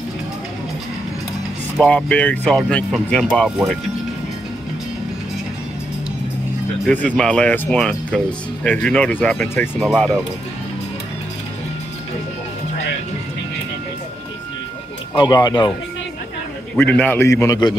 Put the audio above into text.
Spa berry soft drink from Zimbabwe. This is my last one because, as you notice, I've been tasting a lot of them. Oh God, no. We did not leave on a good note.